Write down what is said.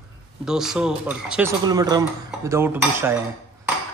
200 और 600 किलोमीटर हम without Bush आए हैं।